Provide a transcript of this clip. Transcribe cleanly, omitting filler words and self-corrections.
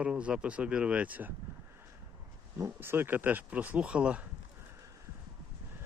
Запис обірветься. Ну, сойка теж прослухала.